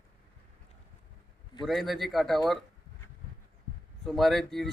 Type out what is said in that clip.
बुराई नदी काठावर सुमारे 150.